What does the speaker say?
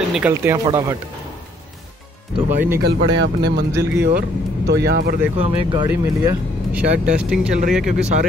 निकलते हैं फटाफट। तो भाई निकल पड़े हैं अपने मंजिल की ओर। तो यहाँ पर देखो हमें एक गाड़ी मिली है, शायद टेस्टिंग चल रही है क्योंकि सारे।